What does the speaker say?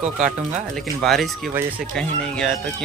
को काटूंगा, लेकिन बारिश की वजह से कहीं नहीं गया। तो।